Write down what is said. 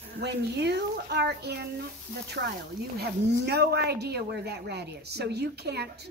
When you are in the trial, you have no idea where that rat is, so you can't.